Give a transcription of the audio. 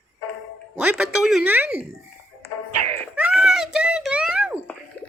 โอ้ยประตูอยู่นั่น อ้ายเจออีกแล้ว